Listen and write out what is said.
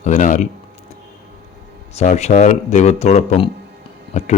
അതിനാൽ സാക്ഷാൽ ദൈവത്തോടൊപ്പം മറ്റൊരു